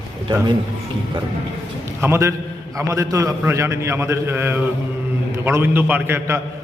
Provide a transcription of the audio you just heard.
এটা মেন কি কারণ? আমাদের তো আপনারা জানেনই, আমাদের অরবিন্দ পার্কে একটা